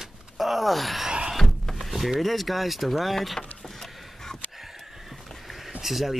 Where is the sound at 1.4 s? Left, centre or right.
Centre.